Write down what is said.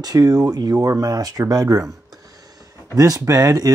To your master bedroom. This bed